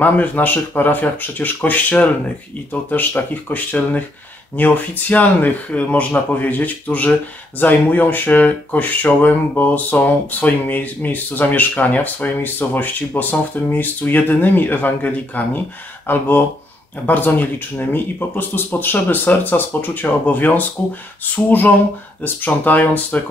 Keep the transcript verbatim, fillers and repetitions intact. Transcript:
Mamy w naszych parafiach przecież kościelnych i to też takich kościelnych nieoficjalnych, można powiedzieć, którzy zajmują się kościołem, bo są w swoim miejscu zamieszkania, w swojej miejscowości, bo są w tym miejscu jedynymi ewangelikami albo bardzo nielicznymi i po prostu z potrzeby serca, z poczucia obowiązku służą, sprzątając te